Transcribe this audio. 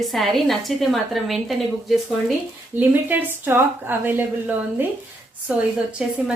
శారీ నచ్చితే మాత్రం వెంటనే బుక్ చేసుకోండి. లిమిటెడ్ స్టాక్ అవైలబుల్లో ఉంది. సో ఇది వచ్చేసి.